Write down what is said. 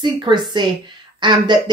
Secrecy, that